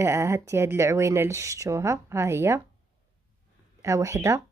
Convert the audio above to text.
هاتي هاد العوينة اللي شفتوها، ها هي، ها وحده.